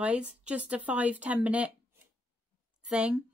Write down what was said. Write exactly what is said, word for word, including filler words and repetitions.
Just a five, ten minute thing.